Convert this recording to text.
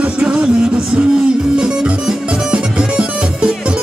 Čekali da svi.